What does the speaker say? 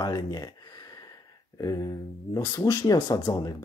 No słusznie osadzonych.